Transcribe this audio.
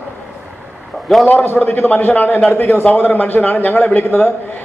John Lawrence ഇവിടെ നിൽക്കുന്ന മനുഷ്യനാണ്, എന്റെ അടുത്തിരിക്കുന്ന സഹോദരൻ മനുഷ്യനാണ്. ഞങ്ങളെ വിളിക്കുന്നത്.